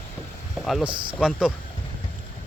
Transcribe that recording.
Halos cuanto.